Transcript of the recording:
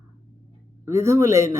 విధములైన.